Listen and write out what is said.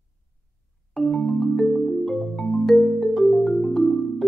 (no speech)